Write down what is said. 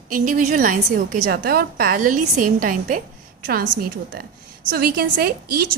Individual line से होके जाता है और parallelly same time पे ट्रांसमिट होता है। So we can say each